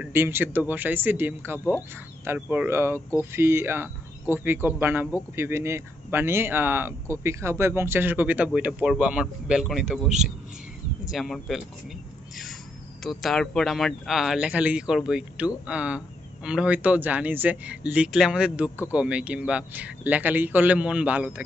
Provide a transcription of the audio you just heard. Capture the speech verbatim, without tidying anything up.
ডিম সিদ্ধ বসাইছি, ডিম খাবো। তারপর coffee coffee cup বানাবো, কফি বানিয়ে বানিয়ে কফি খাবো এবং শেষের কবিতা বইটা পড়বো আমার ব্যালকনিতে বসে, যে আমার ব্যালকনি। তো তারপর আমার লেখালেখি করবো একটু। আমরা হয়তো জানি যে লিখলে আমাদের দুঃখ কমে কিংবা লেখালেখি করলে মন ভালো থাকে।